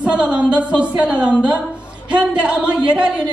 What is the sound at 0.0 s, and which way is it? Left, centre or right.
A woman's voice, centre.